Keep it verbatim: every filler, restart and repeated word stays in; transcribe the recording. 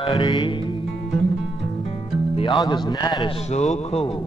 The August night is so cold.